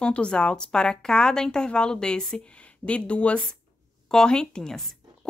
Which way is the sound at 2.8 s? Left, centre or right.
Left.